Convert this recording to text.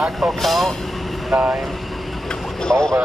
Axle count, 9. Over.